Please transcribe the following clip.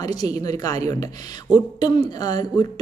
ചെയ്യുന്ന ഒരു കാര്യമുണ്ട്. ഒട്ടും.